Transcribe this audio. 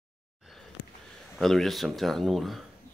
هذا مجسم تاع نورة.